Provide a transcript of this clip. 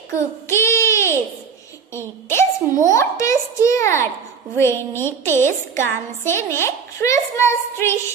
Cookies. It is more tastier when it is comes in a Christmas tree.